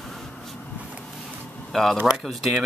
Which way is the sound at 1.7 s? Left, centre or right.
Centre.